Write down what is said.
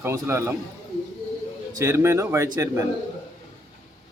కౌన్సిలర్లం, chairman, vice chairman.